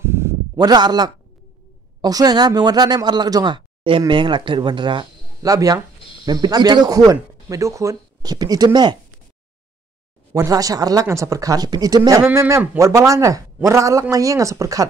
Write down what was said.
Wanrah 2 lak. Ong shuwa ïa nga, me wanrah ne em 2 lak jong nga? Em, me nga la klet wanrah. La biang. Mem pyni te ka khun. Me duh khun. Ki pyni te me. Wanrah sha 2 lak ngan sa pyrkhat. Ki pyni te me. Em, em, em, em. Wat balan re. Wanrah 2 lak na ïing ngan sa pyrkhat.